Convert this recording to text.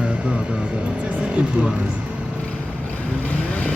Да. Це сидить.